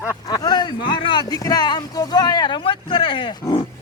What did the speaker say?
ઓય મારા દીકરા, આમ તો જો, અહીંયા રમત કરે હે.